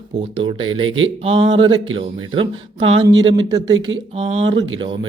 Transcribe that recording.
പൂത്തോട്ടയിലേക്ക് 6.5 കിലോമീറ്ററും കാഞ്ഞിരമുറ്റത്തേക്ക് 6 കിലോമീറ്റർ.